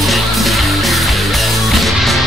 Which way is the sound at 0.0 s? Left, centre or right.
Centre.